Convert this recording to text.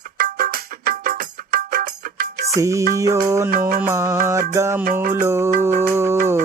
సీయోను మార్గములో.